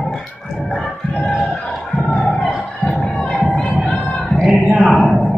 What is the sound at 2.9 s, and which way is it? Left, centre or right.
Music, centre.